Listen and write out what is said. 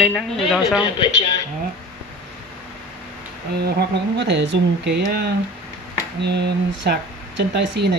Nắng rồi đó xong. Đó. Hoặc là cũng có thể dùng cái sạc chân Type C này.